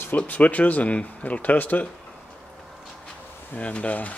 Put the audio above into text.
Flip switches and it'll test it. And